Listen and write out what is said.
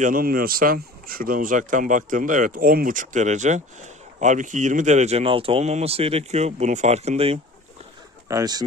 Yanılmıyorsam şuradan uzaktan baktığımda evet 10,5 derece. Halbuki 20 derecenin altı olmaması gerekiyor. Bunun farkındayım. Yani şimdi